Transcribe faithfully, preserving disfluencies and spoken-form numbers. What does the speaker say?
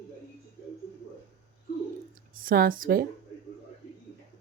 ಸಾಸಿವೆ.